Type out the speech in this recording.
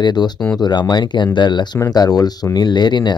दोस्तों तो रामायण के अंदर लक्ष्मण का रोल सुनील लहरी ने।